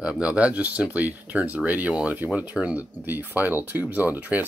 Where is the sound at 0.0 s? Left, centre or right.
Centre.